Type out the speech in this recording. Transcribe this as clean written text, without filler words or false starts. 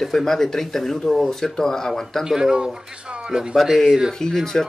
Fue más de 30 minutos, ¿cierto?, aguantando los embates de O'Higgins, ¿cierto?